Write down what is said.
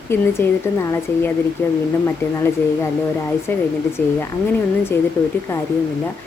ഇന്ന് ചെയ്തിട്ട് നാളെ ചെയ്യാതിരിക്കുക, വീണ്ടും മറ്റന്നാൾ ചെയ്യുക, അല്ലെങ്കിൽ ഒരാഴ്ച കഴിഞ്ഞിട്ട് ചെയ്യുക, അങ്ങനെയൊന്നും ചെയ്തിട്ട് ഒരു കാര്യവുമില്ല.